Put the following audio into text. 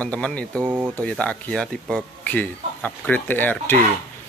Teman-teman, itu Toyota Agya tipe G upgrade TRD.